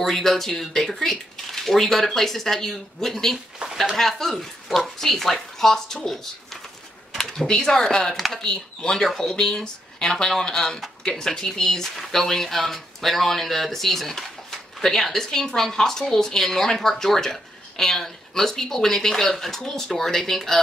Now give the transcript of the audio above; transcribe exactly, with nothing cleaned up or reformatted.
Or you go to Baker Creek, or you go to places that you wouldn't think that would have food or seeds, like Hoss Tools. These are uh, Kentucky Wonder Whole Beans, and I plan on um, getting some T Ps going um, later on in the, the season. But yeah, this came from Hoss Tools in Norman Park, Georgia. And most people, when they think of a tool store, they think of